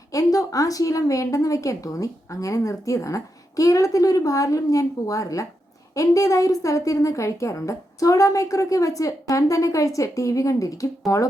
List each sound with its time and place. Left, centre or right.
0.1 s a woman's voice: left